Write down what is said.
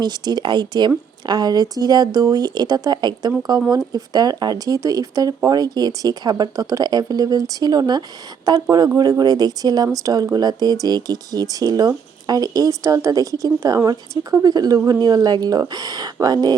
মিষ্টির আইটেম আর চিড়া দই, এটা তো একদম কমন ইফতার। আর যেহেতু ইফতারের পরে গিয়েছি, খাবার ততটা অ্যাভেলেবেল ছিল না, তারপরে ঘুরে ঘুরে দেখছিলাম স্টলগুলোতে যে কী কী ছিল। আর এই স্টলটা দেখে কিন্তু আমার কাছে খুবই লোভনীয় লাগলো। মানে।